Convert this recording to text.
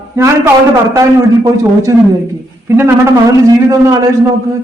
ഞാനിപ്പോ അവളുടെ ഭർത്താവിന്റെ വീട്ടിൽ പോയി ചോദിച്ചെന്ന് വിചാരിക്കും. പിന്നെ നമ്മുടെ മകളുടെ ജീവിതം ഒന്ന് ആലോചിച്ച് നോക്ക്.